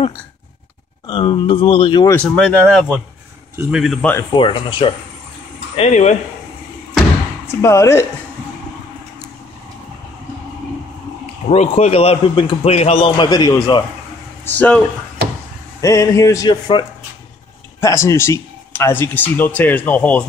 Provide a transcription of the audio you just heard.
Work? Doesn't look like it works. It might not have one. Just maybe the button for it. I'm not sure. Anyway, that's about it. Real quick, a lot of people have been complaining how long my videos are. And here's your front passenger seat. As you can see, no tears, no holes.